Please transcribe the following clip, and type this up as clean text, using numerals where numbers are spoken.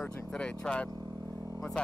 Today, tribe. Once I